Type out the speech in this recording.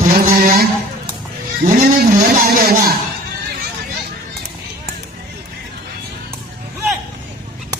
เหลือใครวะ ยังไม่เหลือบาโยกอ่ะ